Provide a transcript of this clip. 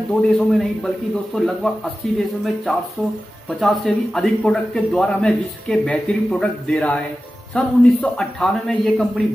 दो देशों में नहीं बल्कि दोस्तों लगभग 80 देशों में 450 से भी अधिक प्रोडक्ट के द्वारा हमें विश्व के बेहतरीन प्रोडक्ट दे रहा है। सन 1998 में ये कंपनी।